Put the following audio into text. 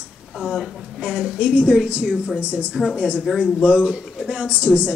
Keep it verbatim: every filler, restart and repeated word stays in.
Um, and A B thirty-two, for instance, currently has a very low, amounts to essentially